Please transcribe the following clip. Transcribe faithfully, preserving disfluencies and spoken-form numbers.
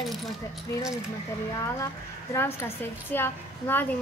Prirodnih materijala, dramska sekcija, mladi.